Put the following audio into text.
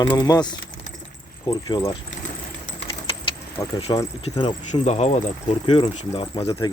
İnanılmaz korkuyorlar. Bakın şu an iki tane kuşum da havada. Korkuyorum şimdi atmaca.